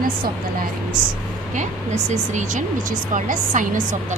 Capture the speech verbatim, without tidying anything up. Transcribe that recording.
Of the larynx. Okay, this is region which is called as sinus of the